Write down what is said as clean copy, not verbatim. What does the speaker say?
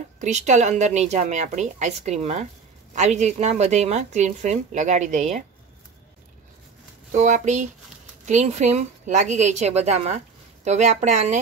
Crystal અંદર નહીં જામે આપણી આઈસ્ક્રીમમાં. આવી જ રીતના બધેમાં ક્લીન ફિલ્મ લગાડી દઈએ. તો આપણી ક્લીન ફિલ્મ લાગી ગઈ છે બધામાં. તો હવે આપણે આને